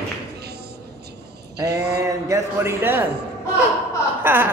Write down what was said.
And guess what he done?